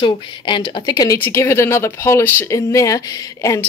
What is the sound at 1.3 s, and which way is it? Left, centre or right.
Speech, left.